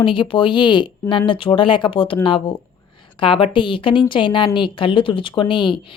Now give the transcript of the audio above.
మునిగిపోయి నన్ను చూడలేకపోతున్నావు. కాబట్టి ఇక నుంచైనా నీ కళ్ళు తుడుచుకొని.